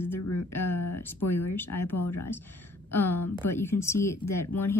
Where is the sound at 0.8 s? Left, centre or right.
Left.